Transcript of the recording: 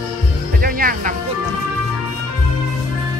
ເຂົາເຈົ້າຍ່າງນຳກົ້ນ.